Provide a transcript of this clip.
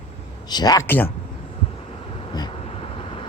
샥 그냥. 예.